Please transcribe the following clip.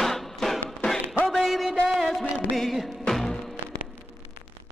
1, 2, 3. Oh, baby, dance with me.